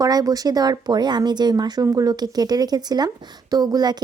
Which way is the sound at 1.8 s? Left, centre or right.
Right.